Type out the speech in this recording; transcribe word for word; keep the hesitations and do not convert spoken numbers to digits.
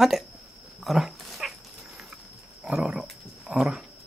待て。あら。あらあら。あら。